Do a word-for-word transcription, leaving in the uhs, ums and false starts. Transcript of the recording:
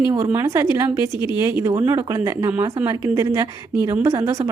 நீ ஒரு மனசாட்சி இல்லாமல் பேசிக்கிறியே, இது உன்னோட குழந்தை, நான் மாசமா இருக்கேன்னு தெரிஞ்சா நீ ரொம்ப சந்தோஷப்பட.